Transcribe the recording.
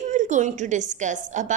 We will going to discuss about